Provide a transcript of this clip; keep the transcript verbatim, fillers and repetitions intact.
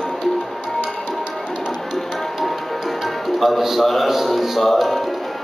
اج سارا سنسار۔